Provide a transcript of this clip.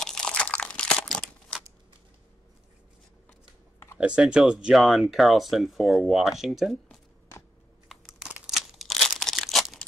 Essentials, John Carlson for Washington.